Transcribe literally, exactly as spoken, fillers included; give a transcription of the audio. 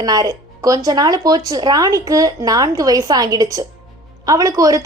கொஞ்ச நாள் போச்சு. ராணிக்கு நான்கு வயசு ஆகிடுச்சு. அவளுக்கு ஒரு.